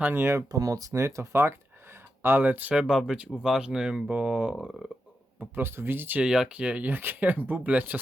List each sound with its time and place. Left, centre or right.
0.0 s speech: right
0.4 s speech: right
2.8 s speech: centre
5.4 s speech: right
6.2 s speech: centre